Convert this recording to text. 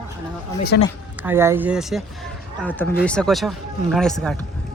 અને અમે છે ને આવી આવી જઈએ છીએ. તમે જોઈ શકો છો ગણેશ ઘાટ.